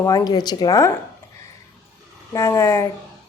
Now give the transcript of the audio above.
வாங்கி வச்சுக்கலாம். நாங்கள்.